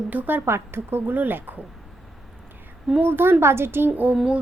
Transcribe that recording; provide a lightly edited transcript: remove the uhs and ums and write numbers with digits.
মধ্যকার পার্থক্যগুলো লেখো। মূলধন বাজেটিং ও।